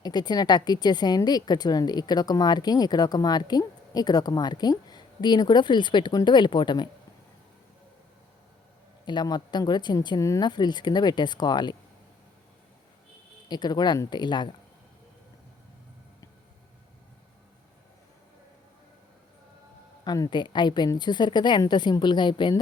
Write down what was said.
ఇక్కడ చిన్న టక్ ఇచ్చేసేయండి. ఇక్కడ చూడండి, ఇక్కడ ఒక మార్కింగ్, ఇక్కడ ఒక మార్కింగ్, ఇక్కడ ఒక మార్కింగ్. దీన్ని కూడా ఫ్రిల్స్ పెట్టుకుంటూ వెళ్ళిపోవటమే. ఇలా మొత్తం కూడా చిన్న చిన్న ఫ్రిల్స్ కింద పెట్టేసుకోవాలి. ఇక్కడ కూడా అంతే, ఇలాగా అంతే అయిపోయింది. చూసారు కదా ఎంత సింపుల్గా అయిపోయిందో.